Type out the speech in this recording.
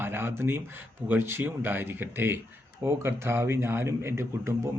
ആരാധനയും പുകഴ്ചയും ഉണ്ടായിരിക്കട്ടെ. ഓ കർത്താവെ, ഞാനും എന്റെ കുടുംബവും.